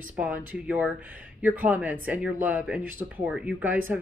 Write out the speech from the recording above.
Respond to your comments and your love and your support. You guys have